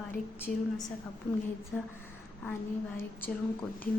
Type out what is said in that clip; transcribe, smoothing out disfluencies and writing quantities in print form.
बारीक चिरून असा कापून घ्यायचा आणि बारीक चिरून कोथिंबीर.